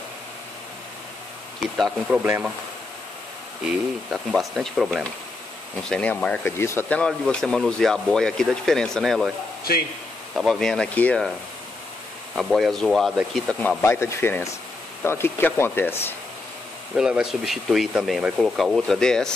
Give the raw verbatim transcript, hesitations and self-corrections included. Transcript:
Que tá com problema. E tá com bastante problema. Não sei nem a marca disso. Até na hora de você manusear a boia aqui dá diferença, né, Eloy? Sim. Tava vendo aqui a, a boia zoada aqui, tá com uma baita diferença. Então aqui o que que acontece? O Eloy vai substituir também, vai colocar outra D S.